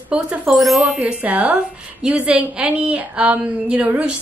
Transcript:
Post a photo of yourself using any, you know, Rouge.